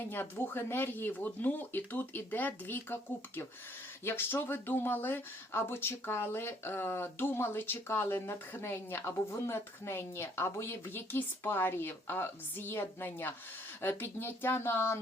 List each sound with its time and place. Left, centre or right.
0.1 s speech: left